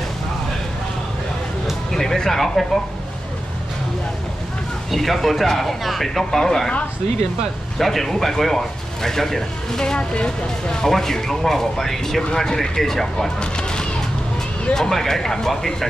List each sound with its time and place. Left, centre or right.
1.9 s music: centre
4.9 s speech: centre
7.8 s speech: centre
9.9 s speech: left
10.8 s speech: centre
13.4 s a sound: left
14.7 s speech: centre